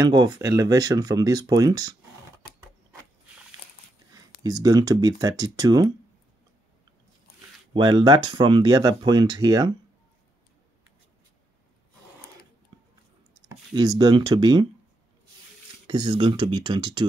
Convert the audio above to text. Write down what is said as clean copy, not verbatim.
Angle of elevation from this point is going to be 32, while that from the other point here is going to be, this is going to be 22.